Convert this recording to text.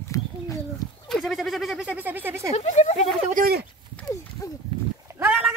পিছে পিছে পিছে পিছে পিছে পিছে পিছে পিছে পিছে পিছে, উঠে উঠে। লাগা লাগা।